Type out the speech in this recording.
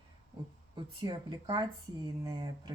Оці аплікації не.